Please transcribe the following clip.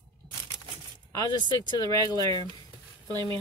I'll just stick to the regular Flaming